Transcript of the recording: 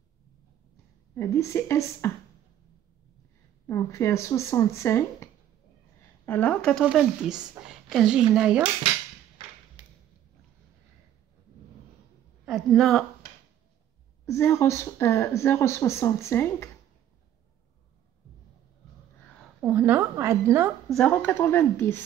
هادي c'est S1، donc فيها 65 على 90. كنجي هنايا عندنا 0.65 وهنا عندنا 0.90.